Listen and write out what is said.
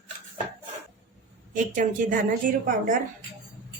1 ચમચી ધાણા જીરું પાવડર.